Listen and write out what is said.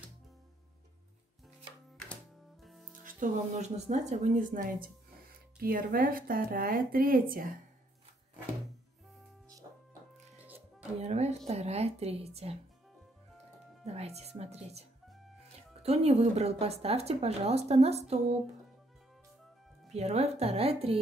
Что вам нужно знать, а вы не знаете. Первая, вторая, третья. Первая, вторая, третья. Давайте смотреть. Кто не выбрал, поставьте, пожалуйста, на стоп. Первая, вторая, третья.